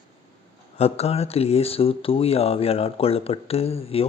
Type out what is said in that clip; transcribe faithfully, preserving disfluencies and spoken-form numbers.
அக்காலத்தில் இயேசு தூய ஆவியால் ஆட்கொள்ளப்பட்டு.